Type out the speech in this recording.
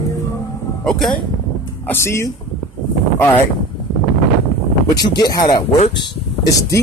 Okay, I see you. All right. But you get how that works. It's deep.